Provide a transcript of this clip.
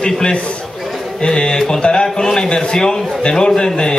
Múltiples contará con una inversión del orden de